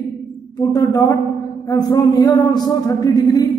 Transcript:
Put a dot, and from here also 30 degree.